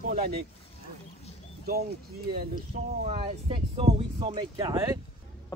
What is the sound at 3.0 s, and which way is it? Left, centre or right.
Speech, right.